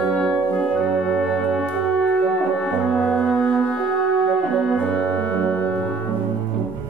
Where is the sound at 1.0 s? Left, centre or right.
Centre.